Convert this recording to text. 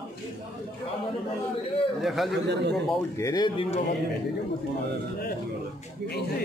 लेखाली गुरुङको बाउ धेरै दिनको बाद भेटेँ।